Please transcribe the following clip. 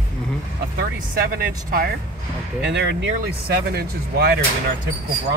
A 37-inch tire, and they're nearly 7 inches wider than our typical Bronco.